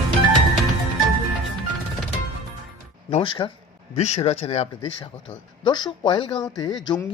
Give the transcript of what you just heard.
নমস্কার, বিশ্ব রচনায় আপনাদের স্বাগত। দর্শক, পহেলগাঁওতে জঙ্গি